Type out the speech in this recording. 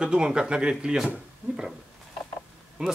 Думаем, как нагреть клиента. Неправда. У нас